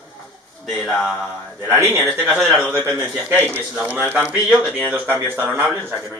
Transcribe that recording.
De la línea, en este caso de las dos dependencias que hay, que es Laguna del Campillo, que tiene dos cambios talonables, o sea que no hay